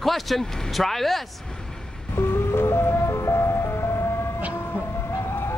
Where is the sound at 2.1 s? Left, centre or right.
Left.